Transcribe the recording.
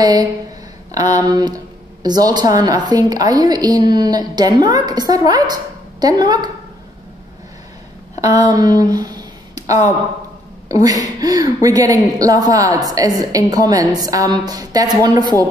Zoltan, I think, are you in Denmark? Is that right? Denmark? Oh, we're getting love hearts as in comments. That's wonderful.